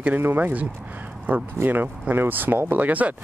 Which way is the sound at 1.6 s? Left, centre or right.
Right.